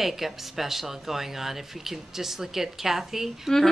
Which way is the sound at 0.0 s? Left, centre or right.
Centre.